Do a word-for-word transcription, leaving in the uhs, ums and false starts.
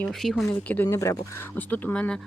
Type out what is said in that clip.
Фігу не викидаю, не бребу. Ось тут у мене.